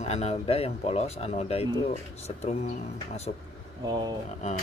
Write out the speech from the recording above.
Anoda yang polos, anoda itu setrum masuk. Oh.